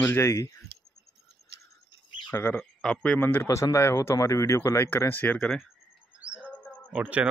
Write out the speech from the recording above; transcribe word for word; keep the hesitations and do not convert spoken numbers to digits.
मिल जाएगी। अगर आपको ये मंदिर पसंद आया हो तो हमारी वीडियो को लाइक करें, शेयर करें और चैनल।